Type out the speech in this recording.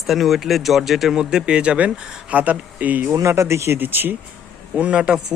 Pakistani weightless জর্জেটের মধ্যে পেয়ে যাবেন। হাতার এই ওড়নাটা দেখিয়ে দিচ্ছি, ওড়নাটা।